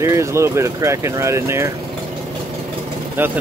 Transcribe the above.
There is a little bit of cracking right in there. Nothing.